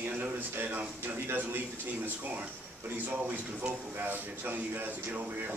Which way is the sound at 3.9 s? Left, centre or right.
Right.